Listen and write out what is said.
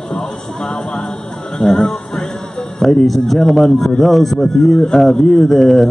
Ladies and gentlemen, for those of you that